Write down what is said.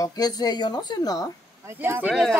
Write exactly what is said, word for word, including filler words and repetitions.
Qué sé, yo no sé nada. Pues.